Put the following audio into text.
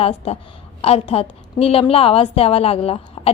असता. अर्थात नीलमला आवाज द्यावा लागला.